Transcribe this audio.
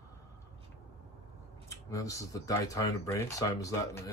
Now this is the Daytona brand, same as that.